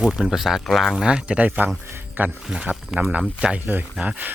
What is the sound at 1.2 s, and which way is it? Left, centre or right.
Speech, right.